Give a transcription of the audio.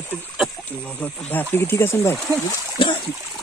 ভাই আপনি কি ঠিক আছেন ভাই?